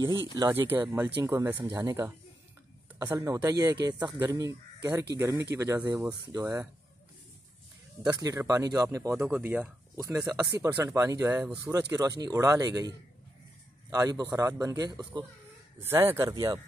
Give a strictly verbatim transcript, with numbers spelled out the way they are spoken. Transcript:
यही लॉजिक है मल्चिंग को मैं समझाने का। असल में होता यह है कि सख्त गर्मी, कहर की गर्मी की वजह से वो जो है दस लीटर पानी जो आपने पौधों को दिया उसमें से अस्सी परसेंट पानी जो है वो सूरज की रोशनी उड़ा ले गई, आबी बुखारात बन के उसको ज़ाया कर दिया।